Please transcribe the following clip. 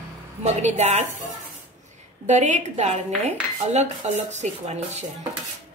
મગની દાળ. દરેક દાળને અલગ અલગ શેકવાની છે.